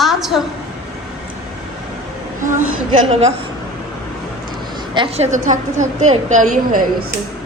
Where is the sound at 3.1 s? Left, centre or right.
Right.